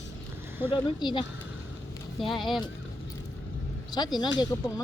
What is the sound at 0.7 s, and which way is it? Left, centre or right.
Speech, centre.